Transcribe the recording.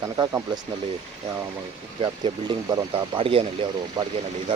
ಕನಕ ಕಾಂಪ್ಲೆಕ್ಸ್ನಲ್ಲಿ ವ್ಯಾಪ್ತಿಯ ಬಿಲ್ಡಿಂಗ್ ಬರುವಂಥ ಬಾಡಿಗೆಯಲ್ಲಿ ಅವರು ಬಾಡಿಗೆಯಲ್ಲಿ ಇದ್ದಾರೆ.